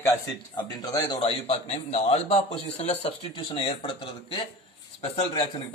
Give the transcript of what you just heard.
Acid அப்படின்றத இதோட IUPAC name. இந்த ஆல்பா பொசிஷன்ல சப்ஸ்டிடியூஷனை ஏற்படுத்துறதுக்கு ஸ்பெஷல் ரியாக்ஷனுக்கு.